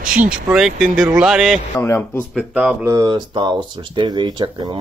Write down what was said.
5 proiecte în derulare. Le-am pus pe tablă, ăsta o să șterg de aici că nu.